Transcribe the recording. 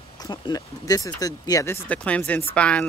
This is the, yeah, this is the Clemson Spine.